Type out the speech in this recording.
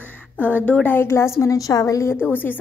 2-2.5 glass मैंने चावल लिए थे, उसी।